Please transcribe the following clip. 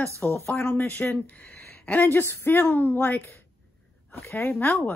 Successful final mission, and then just feeling like, okay, now what?